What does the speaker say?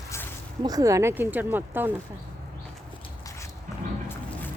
มะเขือนะกินจนหมดต้นนะคะ